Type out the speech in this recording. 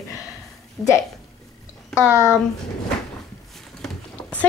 Dave. So